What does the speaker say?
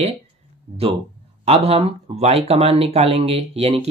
2। अब हम y का मान निकालेंगे, यानी कि।